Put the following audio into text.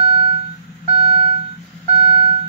(no speech)